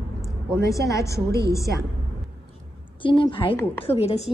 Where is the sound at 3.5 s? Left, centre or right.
Centre.